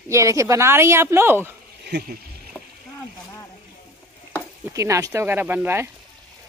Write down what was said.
ये देखिए बना रही हैं आप लोग। हाँ बना रहे हैं। कि नाश्ता वगैरह बन रहा है।